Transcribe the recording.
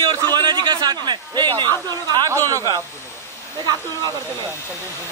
और सुहाना जी का साथ में। नहीं नहीं, आप दोनों का। आप दोनों का करते हैं।